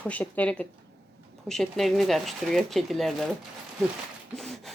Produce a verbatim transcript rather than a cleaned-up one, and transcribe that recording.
Poşetleri poşetlerini karıştırıyor kediler de.